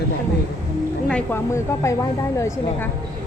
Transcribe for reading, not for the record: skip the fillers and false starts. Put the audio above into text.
ข้างในขวามือก็ไปไหว้ได้เลยใช่ไหมคะ?